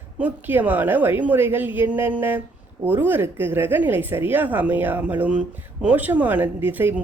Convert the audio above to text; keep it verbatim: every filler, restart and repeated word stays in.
முக்கியமான வழிமுறைகள் என்னென்ன? ஒருவருக்கு கிரகநிலை சரியாக அமையாமலும் மோசமான திசை.